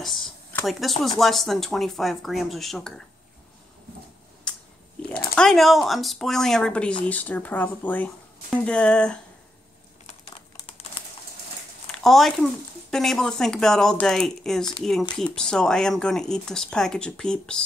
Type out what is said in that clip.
Like, this was less than 25 grams of sugar. Yeah, I know, I'm spoiling everybody's Easter, probably. And all I can been able to think about all day is eating Peeps, so I am going to eat this package of Peeps.